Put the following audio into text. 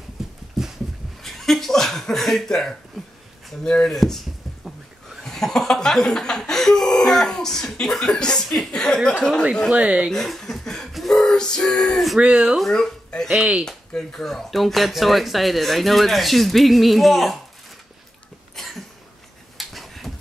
Right there. And there it is. Oh my god. Mercy. Mercy. You're totally playing. Mercy. Rue. Rue. Hey. Hey. Good girl. Don't get so excited. I know she's being mean to you.